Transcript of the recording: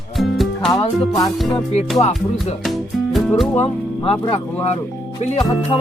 ખાવાનું તો પારકું, પેટ તો આપણું છે, એટલે થોડું આમ માપ રાખવું સારું. પેલી વખત.